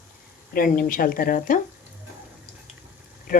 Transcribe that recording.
2 నిమిషాల తర్వాత.